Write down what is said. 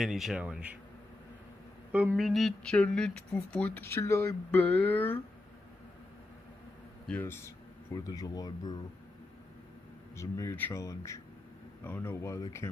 Mini challenge. A mini challenge for 4th of July bear? Yes, 4th of July bear. It's a mini challenge. I don't know why the camera.